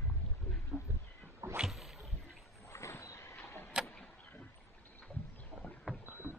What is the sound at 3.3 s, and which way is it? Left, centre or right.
Vehicle, left.